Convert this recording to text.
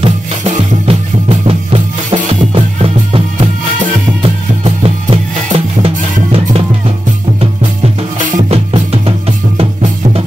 (no speech)